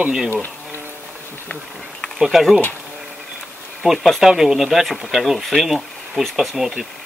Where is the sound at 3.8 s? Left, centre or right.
Centre.